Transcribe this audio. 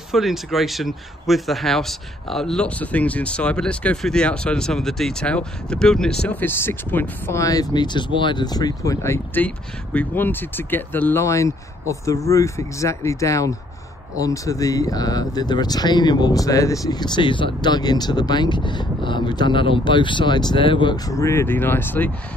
Full integration with the house, lots of things inside, but let's go through the outside and some of the detail. The building itself is 6.5 meters wide and 3.8 deep. We wanted to get the line of the roof exactly down onto the retaining walls there. This, you can see, it's like dug into the bank. We've done that on both sides there, works really nicely.